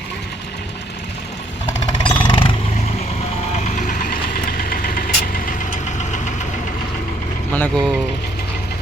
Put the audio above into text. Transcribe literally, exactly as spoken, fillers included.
మనకు.